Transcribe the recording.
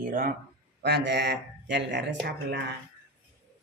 வாங்க எல்லாரும் சாப்பிட்லாம்.